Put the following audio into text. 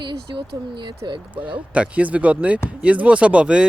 Jeździło, to mnie tyłek bolał. Tak, jest wygodny, jest dwuosobowy.